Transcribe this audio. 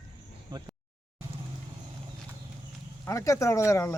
അനക്കെത്ര അവിടെ തരാനുള്ളത്?